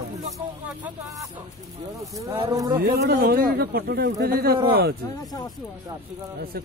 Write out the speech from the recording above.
ଇଏ ଗୋଟେ ଧରିକି ଫଟୋଟା ଉଠେଇ ଦେଇଟା କଣ ଅଛି? ସେ।